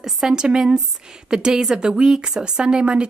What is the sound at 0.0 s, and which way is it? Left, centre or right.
A woman's voice, centre.